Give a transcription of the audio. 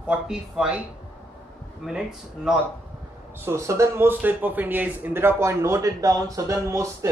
45 minutes north. So southernmost tip of India is Indira Point. Note it down. Southernmost tip.